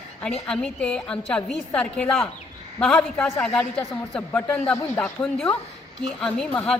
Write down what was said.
आणि आम्ही ते आमच्या 20 तारखेला महाविकास आघाडीच्या समोरचं बटन दाबून दाखवून देऊ की आम्ही महा.